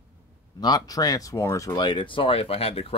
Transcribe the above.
Not Transformers related. Sorry if I had to